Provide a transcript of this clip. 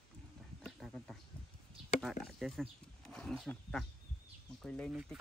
តាតាកូនតាតាដាក់ចេះសិននេះសិនតាអង្គុយលេងនេះតិច។